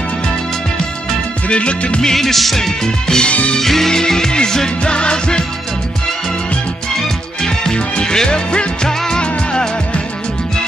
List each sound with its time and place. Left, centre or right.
1.5 s music: left
2.0 s music: centre
3.3 s music: left
3.5 s music: centre
7.4 s music: centre